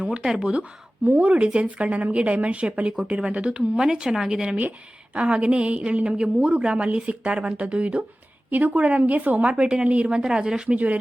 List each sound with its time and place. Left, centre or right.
0.2 s a woman's voice: centre
2.9 s a woman's voice: centre
8.4 s a woman's voice: right
10.2 s speech: centre